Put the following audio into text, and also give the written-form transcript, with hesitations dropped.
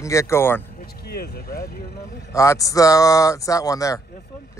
Get going. Which key is it, Brad? Do you remember? It's that one there. This one?